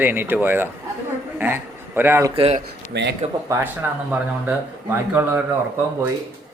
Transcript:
എണീറ്റ് പോയതാ. ഒരാൾക്ക് മേക്കപ്പ് പാഷനാണെന്നും പറഞ്ഞുകൊണ്ട് ബാക്കിയുള്ളവരുടെ ഉറക്കവും പോയി.